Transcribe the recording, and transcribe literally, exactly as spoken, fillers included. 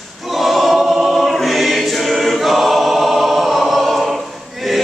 Glory to God.